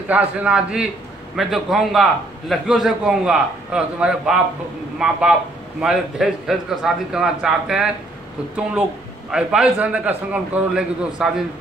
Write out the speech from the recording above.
कहा श्रीनाथ जी, मैं तो कहूँगा, लड़कियों से कहूँगा, अगर तुम्हारे बाप माँ बाप तुम्हारे दहेज खेज कर शादी करना चाहते हैं तो तुम लोग अविवाहित रहने का संकल्प करो, लेकिन तुम शादी।